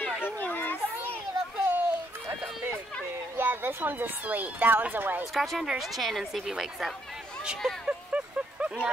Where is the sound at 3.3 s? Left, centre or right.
Right.